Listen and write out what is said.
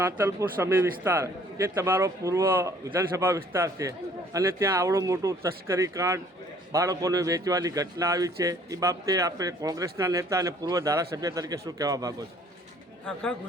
સાંતલપુર સમી વિસ્તાર એ તમારો પૂર્વ વિધાનસભા વિસ્તાર છે અને ત્યાં આવડું મોટું તસ્કરી કાંડ, બાળકોને વેચવાની ઘટના આવી છે. એ બાબતે આપણે કોંગ્રેસના નેતા અને પૂર્વ ધારાસભ્ય તરીકે શું કહેવા માગો છો? આખા.